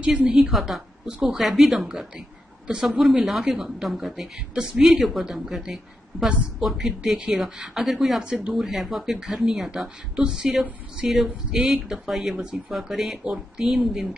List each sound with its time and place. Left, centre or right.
0.0 s speech: centre
0.4 s a woman's voice: centre